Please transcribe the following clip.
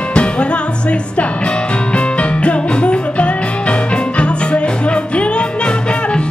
When I say stop, don't move a thing. When I say go, get up now, gotta.